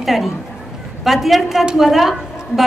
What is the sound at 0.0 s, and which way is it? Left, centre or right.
A woman's voice, centre.